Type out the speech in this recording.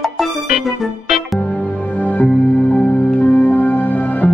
(no speech)